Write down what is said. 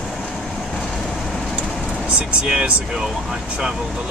6 years ago I travelled a